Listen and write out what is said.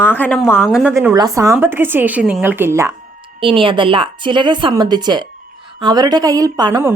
വാഹനം വാങ്ങുന്നതിനുള്ള സാമ്പത്തിക ശേഷി നിങ്ങൾക്കില്ല. ഇനി അതല്ല, ചിലരെ സംബന്ധിച്ച് അവരുടെ കയ്യിൽ പണമുണ്ട്.